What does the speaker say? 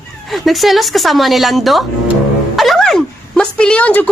Nagselos kasama ni Lando? Alangan! Mas piliyon jud.